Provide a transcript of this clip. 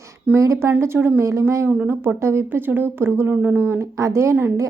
మేడిపండు చూడు మేలిమై ఉండును, పొట్ట విప్పి చూడు పురుగులుండును అని. అదేనండి.